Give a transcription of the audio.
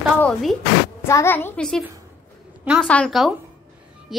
हूँ अभी, ज़्यादा नहीं, मैं सिर्फ 9 साल का हूँ।